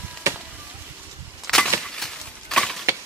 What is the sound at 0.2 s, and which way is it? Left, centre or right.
Chop, right.